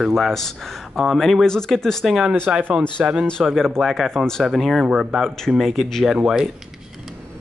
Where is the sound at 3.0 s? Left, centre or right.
Right.